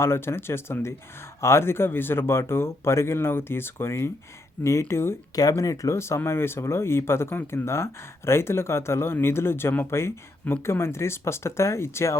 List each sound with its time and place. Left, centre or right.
0.0 s speech: left
5.3 s speech: left